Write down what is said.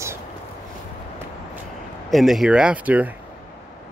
In the hereafter,